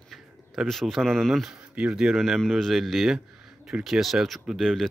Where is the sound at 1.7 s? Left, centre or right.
Right.